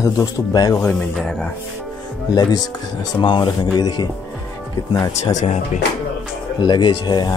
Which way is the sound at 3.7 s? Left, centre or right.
Left.